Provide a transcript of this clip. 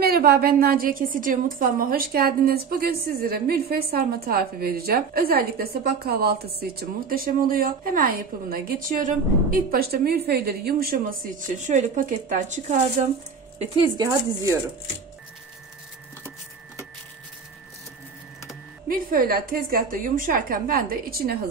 Merhaba, ben Naciye Kesici, mutfağıma hoş geldiniz. Bugün sizlere milföy sarma tarifi vereceğim. Özellikle sabah kahvaltısı için muhteşem oluyor. Hemen yapımına geçiyorum. İlk başta milföyleri yumuşaması için şöyle paketten çıkardım ve tezgaha diziyorum. Milföyler tezgahta yumuşarken ben de içine hazırlıyorum.